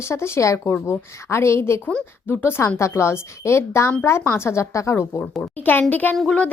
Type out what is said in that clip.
সাথে শেয়ার করব। আর এই দেখুন দুটো সান্তা ক্লজ, এর দাম প্রায় 5000 টাকার ওপর। এই ক্যান্ডি ক্যানগুলো।